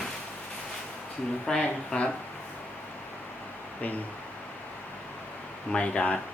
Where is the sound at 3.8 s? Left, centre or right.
Left.